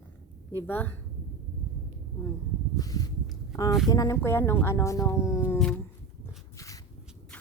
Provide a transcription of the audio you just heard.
'Di ba? Tinanim ko yan nung ano, nung